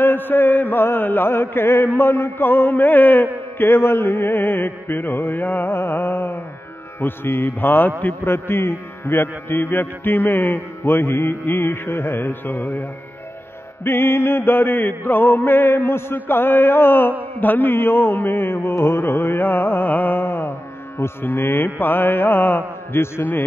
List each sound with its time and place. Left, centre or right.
0.0 s mantra: left
13.8 s mantra: left